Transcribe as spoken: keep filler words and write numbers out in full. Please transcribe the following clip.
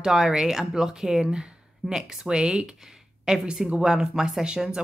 Diary and block in next week every single one of my sessions.